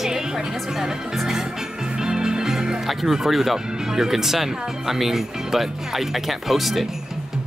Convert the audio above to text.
Recording us without our consent. I can record you without your consent. I mean, but I can't post it.